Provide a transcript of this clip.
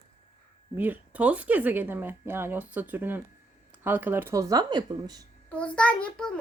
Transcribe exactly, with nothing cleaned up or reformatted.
Bir toz gezegeni mi? Yani o Satürn'ün halkaları tozdan mı yapılmış? Tozdan yapılmış.